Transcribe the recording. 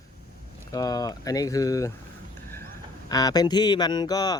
ก็อันนี้คือ พื้นที่มันก็